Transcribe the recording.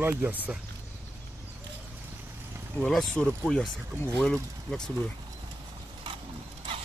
Yassa. Voilà Sodepco Yassa, comme vous voyez l'axe là.